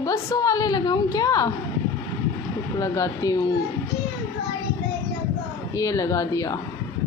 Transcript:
बसों वाले लगाऊं क्या? लगाती हूँ, ये लगा दिया।